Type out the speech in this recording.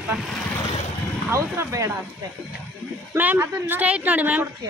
ಅವಸರ ಬೇಡ ಅಷ್ಟೇ. ಮ್ಯಾಮ್, ಸ್ಟ್ರೈಟ್ ನೋಡಿ ಮ್ಯಾಮ್. ಕೊಡ್ತೀಯ.